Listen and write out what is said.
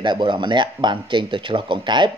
ដែលបុរសម្នាក់បានចេញទៅឆ្លុះកង្កែប។